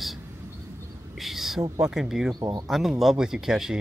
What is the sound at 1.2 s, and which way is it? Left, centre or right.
Speech, centre.